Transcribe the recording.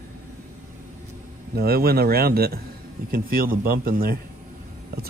No, it went around it. You can feel the bump in there. That's